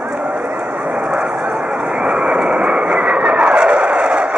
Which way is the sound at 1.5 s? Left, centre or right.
Right.